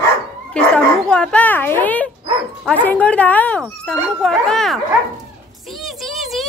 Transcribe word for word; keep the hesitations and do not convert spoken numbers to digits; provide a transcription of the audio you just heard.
Que estás muy guapa, ¿eh? Has engordado. Estás muy guapa. Sí, sí, sí.